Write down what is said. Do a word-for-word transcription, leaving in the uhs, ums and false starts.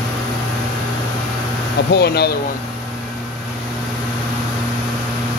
I'll pull another one.